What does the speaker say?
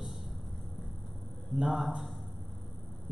Not.